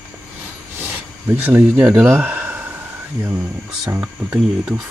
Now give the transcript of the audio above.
Baik, selanjutnya adalah yang sangat penting, yaitu